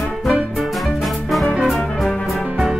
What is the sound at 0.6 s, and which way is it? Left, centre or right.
Music, centre.